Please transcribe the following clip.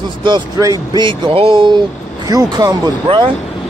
Stuff straight big whole cucumbers, bruh.